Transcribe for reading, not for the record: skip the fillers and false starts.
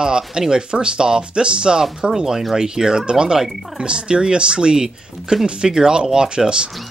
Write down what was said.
Anyway, first off, this Purrloin right here, the one that I mysteriously couldn't figure out, watch this.